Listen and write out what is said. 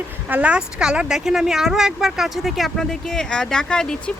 Last colour দেখেন, আমি আরও একবার কাছে থেকে আপনাদেরকে দেখায় দিচ্ছি।